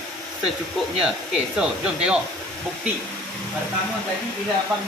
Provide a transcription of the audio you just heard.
Secukupnya. Okey, so jom tengok bukti. Pertama tadi bila abang